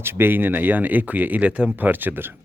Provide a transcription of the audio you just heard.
Beynine yani ECU'ya ileten parçadır.